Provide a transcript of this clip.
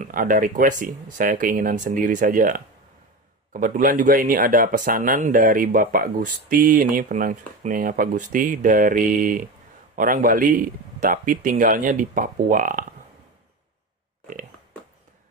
Ada request sih, saya keinginan sendiri saja. Kebetulan juga ini ada pesanan dari Bapak Gusti, ini punya Pak Gusti dari orang Bali, tapi tinggalnya di Papua. Oke.